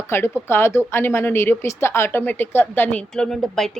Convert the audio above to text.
కడుపు కాదు అని మనం నిరూపిస్తే ఆటోమేటిక్గా దాన్ని ఇంట్లో నుండి బయటికి.